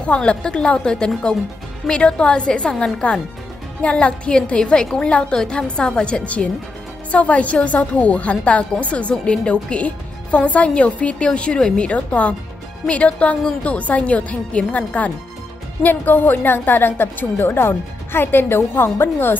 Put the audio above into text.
Hoàng lập tức lao tới tấn công, Mỹ Đỗ Toa dễ dàng ngăn cản. Nhàn Lạc Thiên thấy vậy cũng lao tới tham gia vào trận chiến. Sau vài chiêu giao thủ, hắn ta cũng sử dụng đến đấu kỹ, phóng ra nhiều phi tiêu truy đuổi Mỹ Đỗ Toa. Mỹ Đỗ Toa ngưng tụ ra nhiều thanh kiếm ngăn cản. Nhân cơ hội nàng ta đang tập trung đỡ đòn, hai tên đấu hoàng bất ngờ.